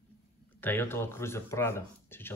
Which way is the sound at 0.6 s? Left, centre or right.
Centre.